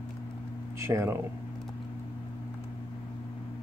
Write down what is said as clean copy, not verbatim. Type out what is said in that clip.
channel.